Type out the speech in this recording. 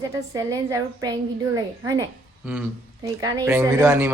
এটা চেলেঞ্জ আৰু প্ৰেংক ভিডিঅ' লাগে, হয় নাই? সেইকাৰণে প্ৰেংক ভিডিঅ' আনিম।